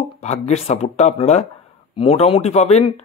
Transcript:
ভাগ্যের সাপোর্টটা আপনারা মোটামুটি পাবেন।